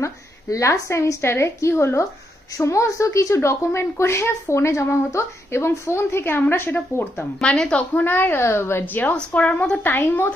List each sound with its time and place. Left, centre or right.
0.0 s a woman's voice: left
7.3 s a woman's voice: centre; by 10.3 s left